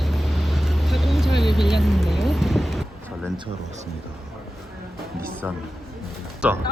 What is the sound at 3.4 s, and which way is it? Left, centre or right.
Speech, right.